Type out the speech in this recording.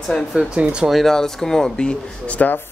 10, 15, $20. Come on, B. Stop.